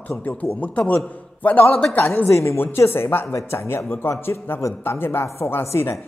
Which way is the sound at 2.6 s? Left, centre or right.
Left.